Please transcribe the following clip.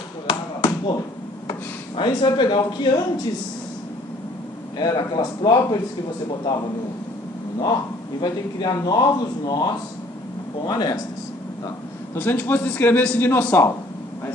Ponto. Aí você vai pegar o que antes era aquelas properties que você botava no nó e vai ter que criar novos nós com arestas. Tá? Então, se a gente fosse descrever esse dinossauro, aí